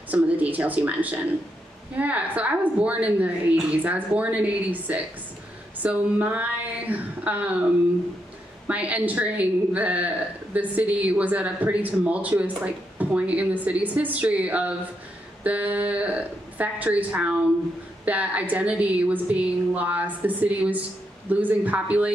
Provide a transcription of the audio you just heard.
some of the details you mentioned. Yeah, so I was born in the 80s. I was born in 86. So my entering the city was at a pretty tumultuous point in the city's history of the factory town. That identity was being lost. The city was losing population.